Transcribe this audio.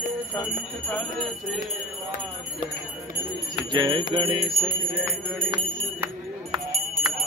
संत कर सेवा। जय गणेश जय गणेश।